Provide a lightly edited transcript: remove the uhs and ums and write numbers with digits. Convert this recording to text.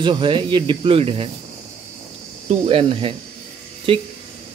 जो है ये डिप्लॉइड है, 2n है, ठीक।